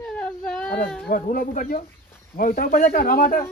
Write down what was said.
અરે વધુ લાગુ કરજો. હું ઉતાર પડે કાઢવા માટે.